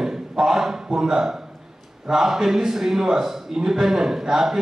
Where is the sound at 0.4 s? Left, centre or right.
Centre.